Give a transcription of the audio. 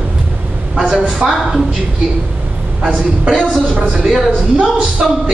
Mas é o fato de que as empresas brasileiras não estão